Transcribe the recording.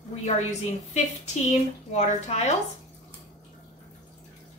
We are using 15 water tiles.